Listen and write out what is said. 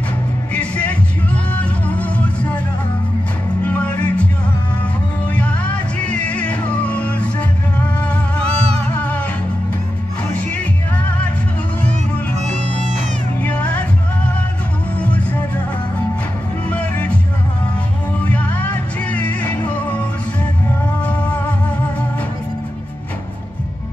इसे छू लूं जरा, मर जाऊं या जी लूं जरा, खुशियाँ झूम लूं या रो लूं जरा, मर जाऊं या जी लूं जरा।